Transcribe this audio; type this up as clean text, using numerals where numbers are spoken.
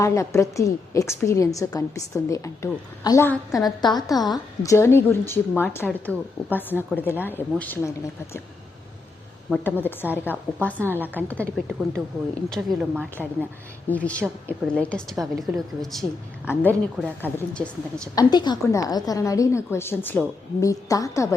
వాళ్ళ ప్రతి ఎక్స్పీరియన్స్ కనిపిస్తుంది అంటూ అలా తన తాత జర్నీ గురించి మాట్లాడుతూ ఉపాసన కొణిదెల ఎమోషనల్ అయిన నేపథ్యం. మొట్టమొదటిసారిగా ఉపాసన అలా కంటతడి పెట్టుకుంటూ ఓ ఇంటర్వ్యూలో మాట్లాడిన ఈ విషయం ఇప్పుడు లేటెస్ట్గా వెలుగులోకి వచ్చి అందరినీ కూడా కదిలించేసిందని చెప్పి. అంతేకాకుండా తనను అడిగిన క్వశ్చన్స్లో మీ తాత